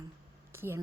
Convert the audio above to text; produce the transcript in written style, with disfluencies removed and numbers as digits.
เขียน